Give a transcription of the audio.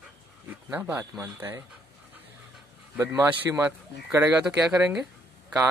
इतना बात मानता है। बदमाशी मत करेगा तो क्या करेंगे?